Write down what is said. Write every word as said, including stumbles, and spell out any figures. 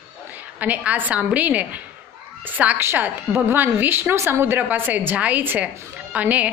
અને આ સાંભળીને સાક્ષાત ભગવાન વિષ્ણુ સમુદ્ર પાસે જાય છે અને.